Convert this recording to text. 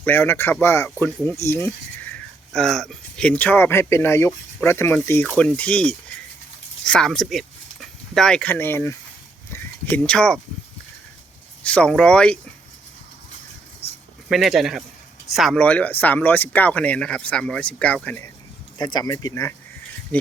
แล้วนะครับว่าคุณอุ๋งอิง เห็นชอบให้เป็นนายกรัฐมนตรีคนที่ 31 ได้คะแนน เห็นชอบ 200 ไม่แน่ใจนะครับ 300 หรือว่า319 คะแนนนะครับ 319 คะแนน ถ้าจำไม่ผิดนะ